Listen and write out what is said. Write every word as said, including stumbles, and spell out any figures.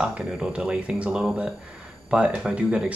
And it'll delay things a little bit. But if I do get